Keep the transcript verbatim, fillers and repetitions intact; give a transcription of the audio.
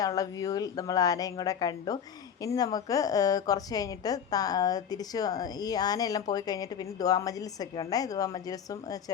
ഉള്ള വ്യൂവിൽ നമ്മൾ ആനയും കൂടെ കണ്ടു. ഇനി നമുക്ക് കുറച്ച് കഴിഞ്ഞിട്ട് തിരിച്ച് ഈ ആനയെല്ലാം പോയി കഴിഞ്ഞിട്ട് പിന്നെ ദുആ മജ്ലിസൊക്കെ ഉണ്ട്. ദുആ മജ്ലിസും.